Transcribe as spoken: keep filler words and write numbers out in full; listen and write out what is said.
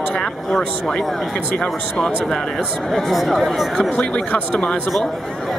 Tap or a swipe. You can see how responsive that is. Completely customizable.